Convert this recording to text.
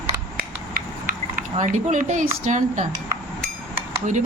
അടിപൊളി ടേസ്റ്റാണ് കേട്ടോ. ഒരു.